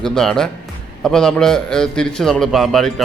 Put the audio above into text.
നൽകുന്നതാണ്. അപ്പോൾ നമ്മൾ തിരിച്ച് നമ്മൾ പാമ്പാടി.